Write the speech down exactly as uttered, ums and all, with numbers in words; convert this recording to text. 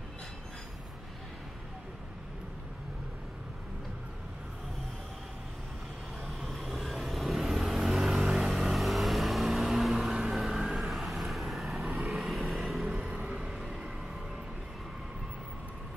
(no speech)